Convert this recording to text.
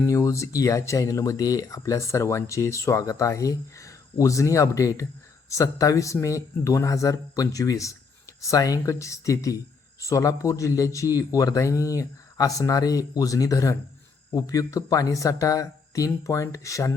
News या चॅनलमध्ये आपल्या सर्वांचे स्वागत आहे. उजनी अपडेट 27 मे 2025 सायंकाळची स्थिती. सोलापूर जिल्ह्याची वरदायिनी असणारे उजनी धरण उपयुक्त पाणीसाठा 3.96.